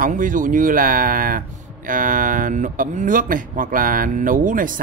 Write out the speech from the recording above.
Ví dụ như là ấm nước này, hoặc là nấu này.